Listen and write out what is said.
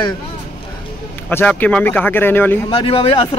अच्छा, आपकी मामी कहाँ के रहने वाली है? हमारी मामी।